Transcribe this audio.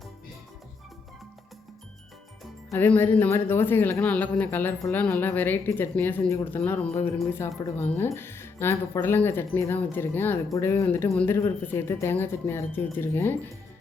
அதே மாதிரி இந்த மாதிரி தோசைகளுக்கெல்லாம் நல்லா கொஞ்சம் கலர்ஃபுல்லாக நல்லா வெரைட்டி சட்னியாக செஞ்சு கொடுத்தோம்னா ரொம்ப விரும்பி சாப்பிடுவாங்க. நான் இப்போ புடலங்காய் சட்னி தான் வச்சுருக்கேன். அது கூடவே வந்துட்டு முந்திரி பருப்பு சேர்த்து தேங்காய் சட்னி அரைச்சி வச்சுருக்கேன்.